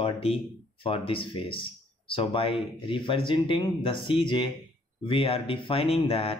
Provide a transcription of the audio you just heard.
D for this face. So by representing the Cj, we are defining that.